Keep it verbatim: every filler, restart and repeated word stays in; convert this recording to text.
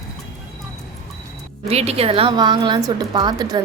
வீட்டுக்கு இதெல்லாம் வாங்கலாம்னு சொல்லிட்டு பார்த்துட்டு.